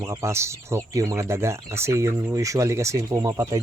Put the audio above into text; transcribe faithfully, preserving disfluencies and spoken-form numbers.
Makapasok yung mga daga. Kasi yun usually kasi yung pumapatay.